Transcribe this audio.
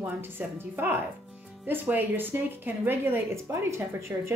to 75. This way, your snake can regulate its body temperature.